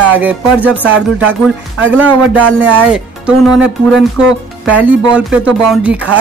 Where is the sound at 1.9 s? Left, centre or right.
Centre.